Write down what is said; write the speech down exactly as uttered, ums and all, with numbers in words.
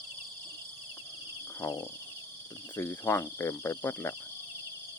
เขาเป็นสีทองเต็มไปเบิดแล้ว